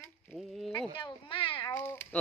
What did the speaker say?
โอ้ เขาเจ้ามาเอา